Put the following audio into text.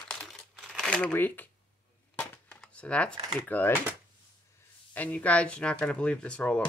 in the week. So that's pretty good. And you guys, you're not going to believe this rollover.